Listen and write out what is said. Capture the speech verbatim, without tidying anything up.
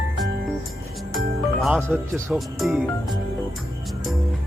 রাস হচ্ছে শক্তি।